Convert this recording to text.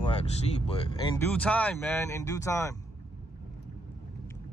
We'll have to see, but in due time, man, in due time.